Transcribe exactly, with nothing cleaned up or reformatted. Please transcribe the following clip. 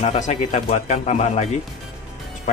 Atasnya kita buatkan tambahan lagi supaya